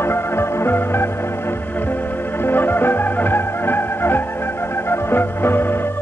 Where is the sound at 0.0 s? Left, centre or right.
Left.